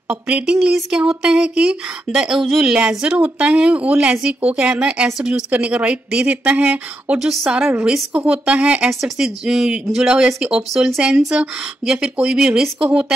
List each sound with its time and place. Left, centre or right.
0.1 s speech: right
2.1 s a woman's voice: centre
7.2 s a woman's voice: centre
7.8 s speech: centre
9.0 s a woman's voice: centre